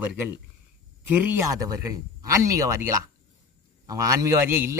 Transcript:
தெரியாதவர்கள் ஆன்மீகவாதிகளா? அவன் ஆன்மீகவாதியே இல்லை.